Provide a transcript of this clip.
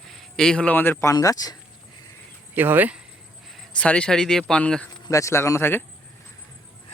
এই হলো আমাদের পান গাছ। এভাবে সারি সারি দিয়ে পান গাছ লাগানো থাকে।